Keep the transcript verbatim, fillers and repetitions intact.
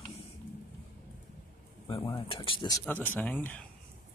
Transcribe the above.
But when I touch this other thing,